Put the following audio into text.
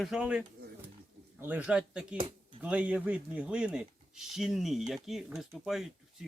Лежать такі глеєвидні глини, щільні, які виступають в цій.